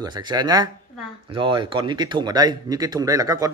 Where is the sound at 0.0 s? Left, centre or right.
Centre.